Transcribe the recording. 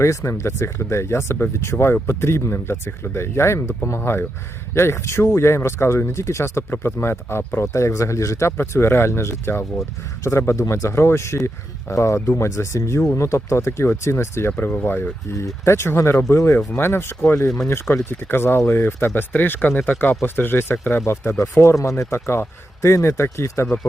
Корисним для цих людей. Я себе відчуваю потрібним для цих людей. Я їм допомагаю. Я їх вчу, я їм розказую не тільки часто про предмет, а про те, як взагалі життя працює, реальне життя. Вот. Що треба думати за гроші, думати за сім'ю. Ну, тобто такі от цінності я прививаю. І те, чого не робили в мене в школі, мені в школі тільки казали: в тебе стрижка не така, пострижись як треба, в тебе форма не така, ти не такий, в тебе.